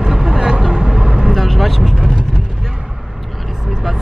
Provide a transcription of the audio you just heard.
Tako da eto, da žvaćem, izvinite, ali sam izbacila.